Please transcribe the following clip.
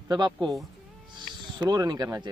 तब आपको slow running करना चाहिए।